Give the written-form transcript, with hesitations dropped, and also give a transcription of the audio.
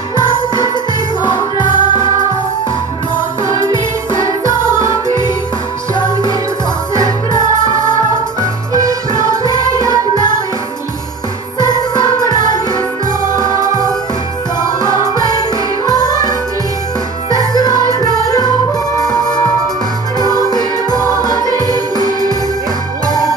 На серце тихо грав, про той місяць золотий, що ніжно сонце вкрав, і про те, як навесні серце замирає знов, соловейки голосні заспівай про любов, руки молоді.